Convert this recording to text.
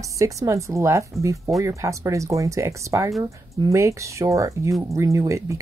6 months left before your passport is going to expire, make sure you renew it.